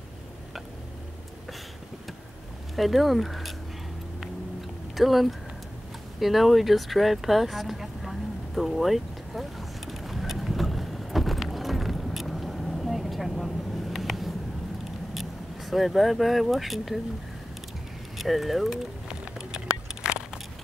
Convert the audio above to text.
Hey Dylan. Dylan, you know we just drive past the White House? Now you can turn it on. Say bye-bye, Washington. Hello.